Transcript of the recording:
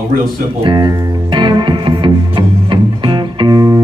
Real simple.